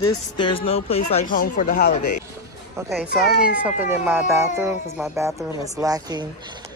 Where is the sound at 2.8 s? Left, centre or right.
Centre.